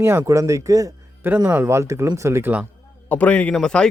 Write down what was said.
குழந்தைக்கு பிறந்தநாள் வாழ்த்துக்களும் சொல்லிக்கலாம். அப்புறம் இன்றைக்கி நம்ம சாய்.